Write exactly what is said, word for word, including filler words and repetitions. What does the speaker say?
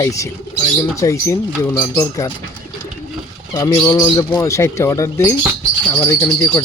চাইছেন, অনেকজন চাইছেন যে ওনার দরকার। তো আমি বললাম যে ষাটটা অর্ডার দিই, আমার এখানে যে কটা।